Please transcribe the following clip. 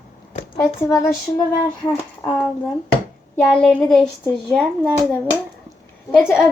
Betty, bana şunu ver. Heh, aldım. Yerlerini değiştireceğim. Nerede bu? Betty.